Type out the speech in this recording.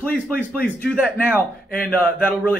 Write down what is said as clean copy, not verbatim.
Please, please, please do that now, and that'll really